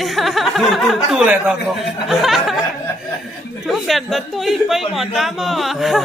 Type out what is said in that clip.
Tu le ta to. Thu ber dawttu hi pawimawh ta maw.